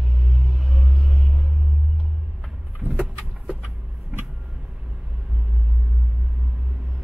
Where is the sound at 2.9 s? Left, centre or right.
Centre.